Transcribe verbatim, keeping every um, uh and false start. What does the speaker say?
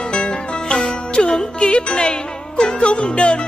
Trọn kiếp này con không đền.